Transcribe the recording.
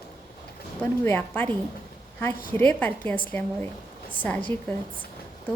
पण व्यापारी हा हिरेपारखी असल्यामुळे साहजिकच तो.